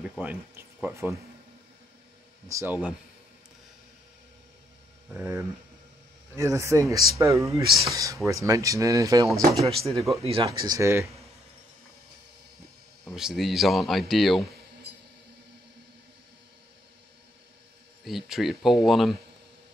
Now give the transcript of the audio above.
Be quite fun and sell them. The other thing I suppose worth mentioning, if anyone's interested, I've got these axes here. Obviously these aren't ideal. Heat treated pole on them.